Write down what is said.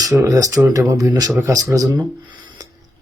Restaurant এবং বিভিন্ন শপে কাজ করার জন্য।